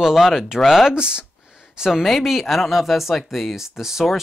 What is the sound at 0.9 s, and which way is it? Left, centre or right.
Speech, right.